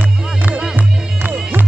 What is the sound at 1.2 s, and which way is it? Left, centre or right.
Music, right.